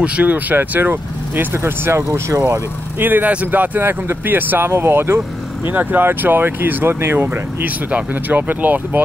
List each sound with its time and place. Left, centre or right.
0.0 s speech: right
1.6 s speech: right
3.0 s speech: right
4.6 s speech: right
5.7 s speech: right
7.6 s speech: right